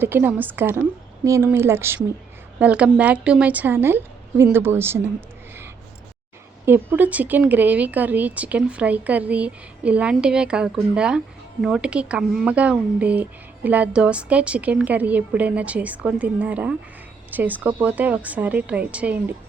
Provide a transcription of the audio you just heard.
అందరికీ నమస్కారం. నేను మీ Lakshmi. Welcome back to my channel Vindu Bhojanam. ఎప్పుడు chicken gravy curry, chicken fry curry ఇలాంటివే కాకుండా నోటికి కమ్మగా ఉండే ఇలా దోసకాయ చికెన్ కర్రీ ఎప్పుడైనా చేసుకొని తిన్నారా? చేసుకోకపోతే ఒకసారి ట్రై చేయండి.